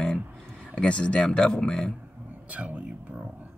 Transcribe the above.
Man, against this damn devil, man. I'm telling you, bro.